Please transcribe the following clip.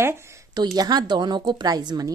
तो यहाँ दोनों को प्राइज मनी।